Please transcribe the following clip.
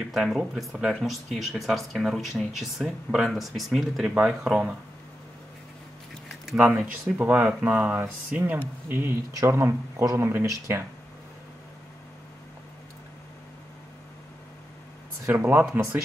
VIPTime.ru представляет мужские швейцарские наручные часы бренда Swiss Military by Chrono. Данные часы бывают на синем и черном кожаном ремешке. Циферблат насыщен.